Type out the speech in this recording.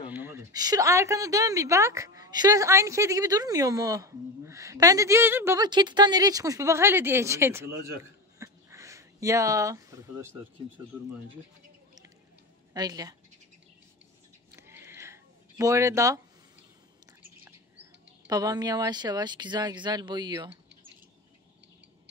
Anlamadım. Şu arkanı dön bir bak. Şurası aynı kedi gibi durmuyor mu? Hı. Ben de diyordum baba kedi tam nereye çıkmış bir bak hele diyecektim. Yıkılacak. Ya. Arkadaşlar kimse durmayınca. Öyle. Bu arada babam yavaş yavaş güzel güzel boyuyor.